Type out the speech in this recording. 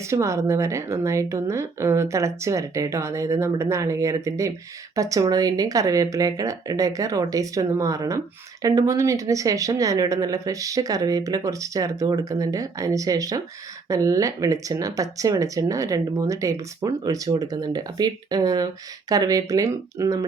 മാറുന്നവരെ നന്നായിട്ടൊന്ന് തിളച്ച് വരട്ടെ കേട്ടോ. അതായത് നമ്മുടെ നാളികേരത്തിന്റെയും പച്ചമുളകിന്റെയും കറിവേപ്പിലയുടെയൊക്കെ റോ ടേസ്റ്റ് ഒന്ന് മാറണം. 2-3 മിനിറ്റിന് ശേഷം ഞാനിവിടെ നല്ല ഫ്രഷ് കറിവേപ്പില കുറച്ച് ചേർത്ത് കൊടുക്കുന്നുണ്ട്. അതിന് ശേഷം നല്ല വെളിച്ചെണ്ണ, പച്ച വെളിച്ചെണ്ണ 2-3 ടേബിൾ സ്പൂൺ ഒഴിച്ച് കൊടുക്കുന്നുണ്ട്. അപ്പോൾ ഈ കറിവേപ്പിലയും നമ്മുടെ